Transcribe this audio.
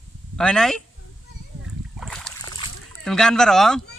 হয় নাই? তুমি গান পারো?